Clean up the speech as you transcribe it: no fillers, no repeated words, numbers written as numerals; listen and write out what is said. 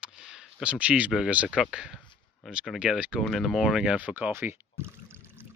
Got some cheeseburgers to cook. I'm just going to get this going in the morning again for coffee.